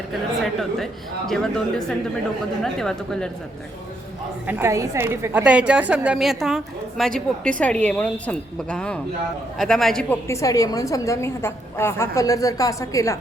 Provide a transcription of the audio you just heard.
Colour set होतोय. जेव्हा 2 दिवसांनी तुम्ही डोकं धुणार तेव्हा तो कलर जातोय आणि काही साईड इफेक्ट. आता ह्याच्यावर समजा मी आता माझी पोपटी साडी आहे म्हणून बघा हां, आता माझी पोपटी साडी आहे म्हणून समजा मी आता हा कलर जर का असा केला.